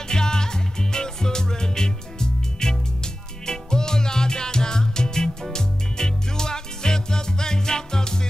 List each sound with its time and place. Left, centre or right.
0.1 s music: centre